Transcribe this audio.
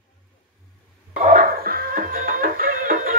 (no speech)